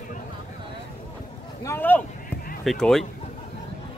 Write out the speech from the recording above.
Ngon luôn. Phi củi.